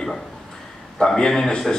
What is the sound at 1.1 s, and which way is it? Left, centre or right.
Speech, centre.